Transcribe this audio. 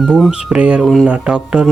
Boom sprayer ఉన్న tractor.